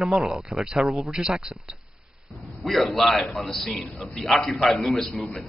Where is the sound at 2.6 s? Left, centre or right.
Centre.